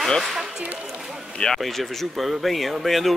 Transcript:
Hup. Factuur van de bon. Ja, eens even zoeken. Waar ben je? Wat ben je aan het doen?